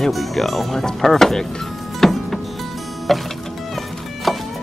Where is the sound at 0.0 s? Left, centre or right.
Centre.